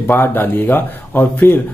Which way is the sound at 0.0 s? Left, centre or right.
Left.